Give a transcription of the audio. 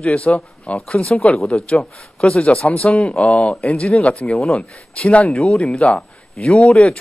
에서 큰 성과를 거뒀죠. 그래서 이제 삼성 엔지니어링 같은 경우는 지난 6월입니다. 6월에.